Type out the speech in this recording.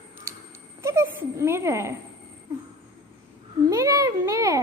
Look at this mirror. Mirror, mirror.